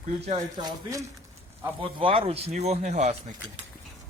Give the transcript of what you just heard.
Включається один або два ручні вогнегасники.